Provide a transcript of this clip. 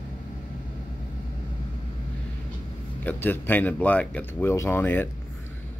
Got this painted black, got the wheels on it.